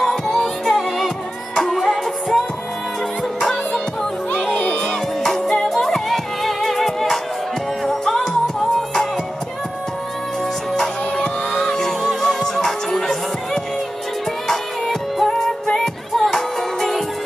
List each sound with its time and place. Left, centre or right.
0.0 s music: centre
4.5 s music: left
5.2 s music: centre
8.2 s music: centre
11.1 s music: centre